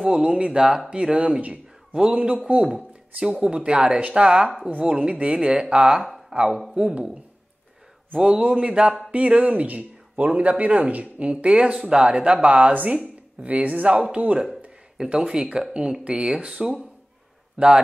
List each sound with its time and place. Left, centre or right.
0.0 s speech: right
8.2 s speech: right
15.1 s speech: centre
16.6 s speech: centre